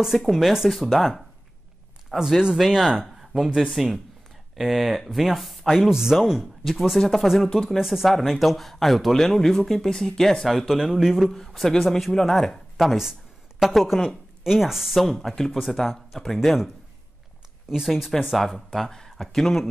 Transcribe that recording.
Você começa a estudar, às vezes vem a, vamos dizer assim, vem a ilusão de que você já está fazendo tudo que é necessário, né? Então, eu estou lendo o livro Quem Pensa Enriquece, eu estou lendo o livro Os Segredos da Mente Milionária. Tá, mas está colocando em ação aquilo que você está aprendendo? Isso é indispensável, tá? Aqui no,